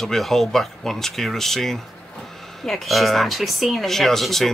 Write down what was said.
There'll be a whole back ones Kiera's seen. Yeah, because she's not actually seen them yet. She hasn't seen.